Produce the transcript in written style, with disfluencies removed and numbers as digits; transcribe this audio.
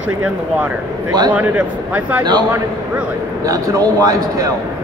In the water. That you wanted it. I thought you wanted really. That's an old wives' tale.